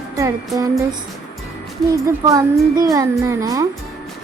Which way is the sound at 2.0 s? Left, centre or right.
Centre.